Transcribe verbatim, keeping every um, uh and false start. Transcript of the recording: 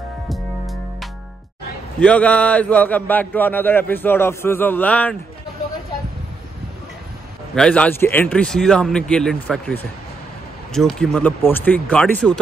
Yo guys, welcome back to another episode of Switzerland. Guys, आज की entry सीधा हमने की लिंट फैक्ट्री से, जो कि मतलब पहुंचते ही गाड़ी से उतर।